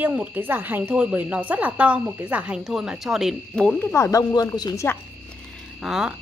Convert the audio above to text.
Riêng một cái giả hành thôi, bởi nó rất là to, một cái giả hành thôi mà cho đến 4 cái vòi bông luôn cô chú anh chị ạ. Đó.